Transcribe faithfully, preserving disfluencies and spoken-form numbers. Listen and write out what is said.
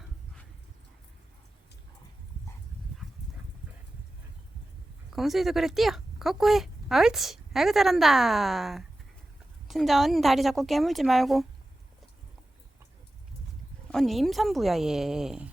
검순이도 그래, 뛰어. 걷고 해. 옳지. 아이고, 잘한다. 춘자 언니 다리 자꾸 깨물지 말고. 언니 임산부야 얘.